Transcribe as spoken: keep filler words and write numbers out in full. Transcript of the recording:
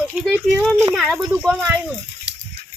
ડોશી જઈ પીવો ને મારા બધું કામ આવ્યું.